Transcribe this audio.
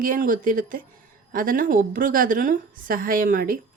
ಏನು ಗೊತ್ತಿರುತ್ತೆ ಅದನ್ನು ಒಬ್ರಿಗಾದ್ರೂ ಸಹಾಯ ಮಾಡಿ.